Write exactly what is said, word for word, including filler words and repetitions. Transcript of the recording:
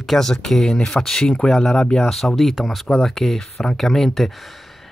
Casa che ne fa cinque all'Arabia Saudita, una squadra che francamente